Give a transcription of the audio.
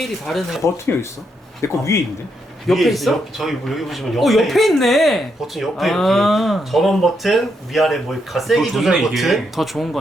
다르네. 버튼이 어디 있어? 내 거 위에 있는데? 옆에 있어? 저기 여기 보시면 옆에, 옆에 있네. 버튼 옆에 아. 이렇게 전원 버튼, 위아래 뭐 세기 조절 더 좋네, 이게. 버튼. 더 좋은 거.